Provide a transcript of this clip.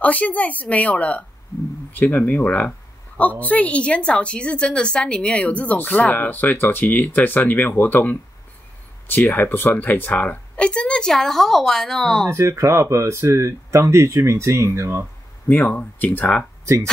哦，现在是没有了。嗯，现在没有了。哦，所以以前早期是真的山里面有这种 club。是啊，所以早期在山里面活动，其实还不算太差了。哎，真的假的？好好玩哦。那些 club 是当地居民经营的吗？没有，警察。警。